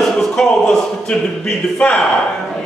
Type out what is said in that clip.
Was caused us to be defiled.